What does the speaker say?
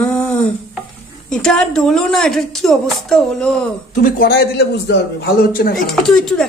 এটা আর ডোলো না, এটার কি অবস্থা হলো। তুমি কড়াই দিলে বুঝতে পারবে ভালো হচ্ছে না। একটু একটু।